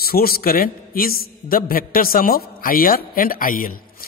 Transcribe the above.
Source current is the vector sum of IR and IL.